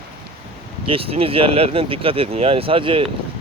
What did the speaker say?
Geçtiğiniz yerlerden dikkat edin. Yani sadece